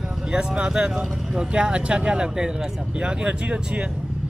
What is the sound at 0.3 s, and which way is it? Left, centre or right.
Speech, centre.